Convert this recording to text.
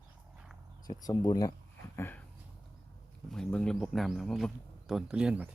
เสร็จสมบูรณ์แล้ว อ่ะ ให้เบิ่งระบบน้ำแล้วมาเบิ่งต้นทุเรียนบัด